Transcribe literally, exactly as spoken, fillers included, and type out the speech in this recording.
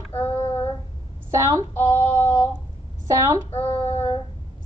Er. Sound. All. Sound. Er.